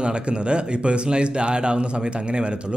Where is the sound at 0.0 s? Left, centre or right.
Right.